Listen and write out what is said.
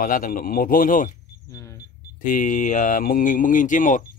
Ra tầm độ 1V thôi. Thì 1000 chia 1.